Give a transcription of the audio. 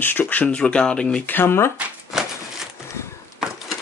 Instructions regarding the camera.